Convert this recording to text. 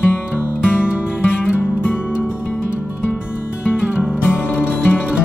(no speech)